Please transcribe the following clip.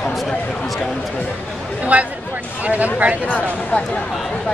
Conflict that he's going through. And why was it important for you to be part of this film?